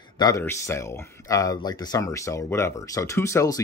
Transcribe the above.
The other sale, like the summer sale or whatever. So two sales a